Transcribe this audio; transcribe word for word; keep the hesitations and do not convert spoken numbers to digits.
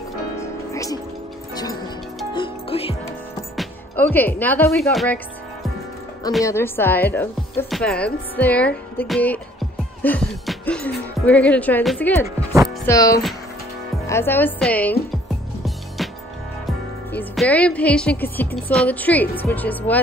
Rexy, go get it. Go get it. Okay, now that we got Rex on the other side of the fence there, the gate, we're gonna try this again. So, as I was saying, he's very impatient because he can smell the treats, which is what